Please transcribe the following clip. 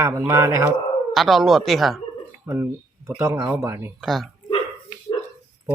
มันมาแล้วครับ อัดออกโลดติค่ะ มันบ่ต้องเอาบาดนี้ ค่ะ